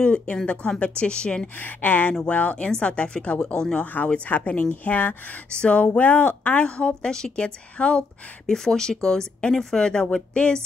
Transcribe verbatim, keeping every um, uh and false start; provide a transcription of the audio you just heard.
In the competition. And well, in South Africa, we all know how it's happening here. So well, I hope that she gets help before she goes any further with this.